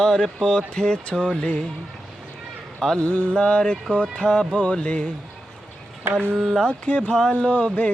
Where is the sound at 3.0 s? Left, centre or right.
Left.